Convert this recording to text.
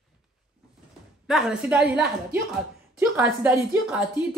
لحظة سيدي علي، لحظة، تقعد تقعد سيدي علي، تقعد.